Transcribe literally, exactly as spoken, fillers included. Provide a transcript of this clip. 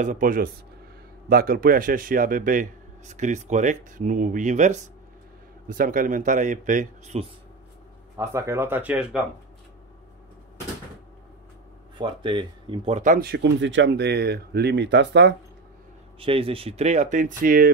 Pe jos. Dacă îl pui așa și A B B scris corect, nu invers, înseamnă că alimentarea e pe sus. Asta că ai luat aceeași gamă. Foarte important. Și cum ziceam de limita asta, șaizeci și trei, atenție,